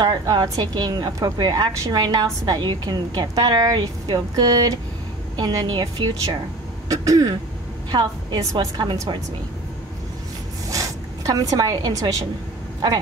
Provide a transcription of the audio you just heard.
Start taking appropriate action right now so that you can get better, you feel good in the near future. Health is what's coming towards me. Coming to my intuition. Okay.